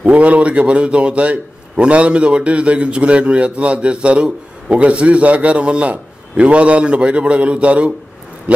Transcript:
ఊహల వరకే పరిమితం అవుతాయి. రుణాల మీద వడ్డీలు తగ్గించుకునేటువంటి యత్నాలు చేస్తారు. ఒక స్త్రీ సహకారం వలన వివాదాల నుండి బయటపడగలుగుతారు.